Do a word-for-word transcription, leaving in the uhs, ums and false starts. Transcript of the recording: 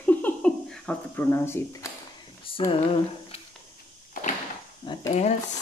How to pronounce it. So, what else?